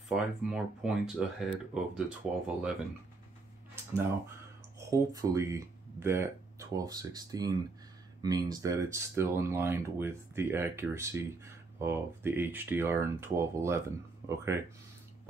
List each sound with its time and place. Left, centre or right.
0.1 s speech: centre
4.7 s speech: centre